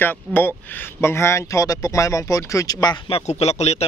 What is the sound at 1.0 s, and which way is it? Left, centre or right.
Speech, left.